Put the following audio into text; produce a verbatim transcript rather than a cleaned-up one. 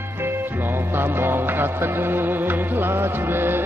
ឆ្លងតាមបងកាត់ទឹកថ្លាឆ្វេ។